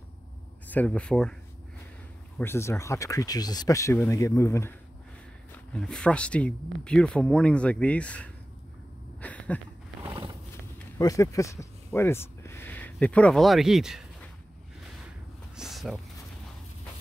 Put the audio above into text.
I said it before, horses are hot creatures, especially when they get moving. And frosty, beautiful mornings like these. What is? They put off a lot of heat. So.